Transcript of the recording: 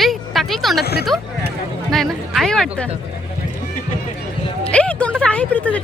ए, टाकलं तोंडात प्रीतू? नाही ना, आहे वाटतं. ए, तोंडात आहे प्रीतू.